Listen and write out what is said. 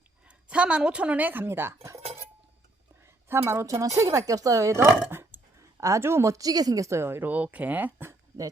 45,000원에 갑니다. 45,000원 3개밖에 없어요. 얘도 아주 멋지게 생겼어요. 이렇게. 네.